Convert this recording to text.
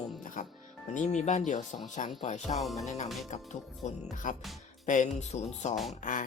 นะครับ วันนี้มีบ้านเดี่ยว 2 ชั้นปล่อยเช่ามาแนะนำให้กับทุกคนนะครับ เป็น 02 R.